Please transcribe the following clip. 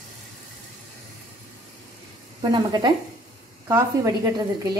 இப்போ நம்மக்கிட்ட காஃபி வடிகட்டுறது இருக்கு இல்லையா?